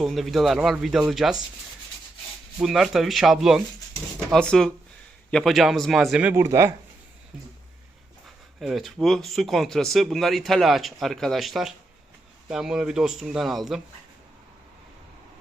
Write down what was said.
Solunda vidalar var. Vidalayacağız. Bunlar tabii şablon. Asıl yapacağımız malzeme burada. Evet, bu su kontrası. Bunlar ithal ağaç arkadaşlar. Ben bunu bir dostumdan aldım.